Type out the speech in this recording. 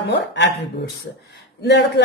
More attributes. இந்த இடத்துல.